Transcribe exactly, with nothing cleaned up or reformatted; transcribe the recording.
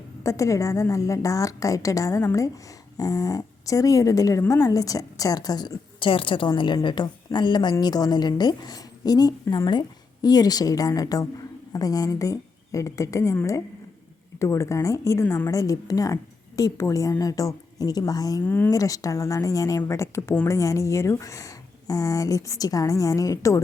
എളുപ്പത്തിലിടാതെ, നല്ല ഡാർക്കായിട്ട് ഇടാതെ നമ്മൾ ചെറിയൊരു ഇതിലിടുമ്പോൾ നല്ല ചേർച്ച ചേർച്ച തോന്നലുണ്ട് കേട്ടോ, നല്ല ഭംഗി തോന്നലുണ്ട്. ഇനി നമ്മൾ ഈ ഒരു ഷെയ്ഡാണ് കേട്ടോ. അപ്പോൾ ഞാനിത് എടുത്തിട്ട് നമ്മൾ ഇട്ട് കൊടുക്കുകയാണ്. ഇത് നമ്മുടെ ലിപ്പിന് അടിപൊളിയാണ് കേട്ടോ. എനിക്ക് ഭയങ്കര ഇഷ്ടമുള്ളതാണ്. ഞാൻ എവിടേക്ക് പോകുമ്പോഴും ഞാൻ ഈ ഒരു ലിപ്സ്റ്റിക്കാണ് ഞാൻ ഇട്ട് കൊടുക്കുന്നത്.